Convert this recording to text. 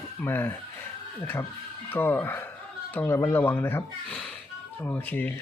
มานะครับ ก็ ต้องระมัดระวังนะครับ โอเค